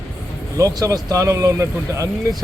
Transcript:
లోక్సభ స్థానంలో ఉన్నటువంటి అన్ని